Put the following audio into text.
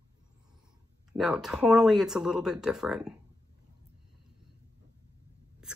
Now, tonally, it's a little bit different. It's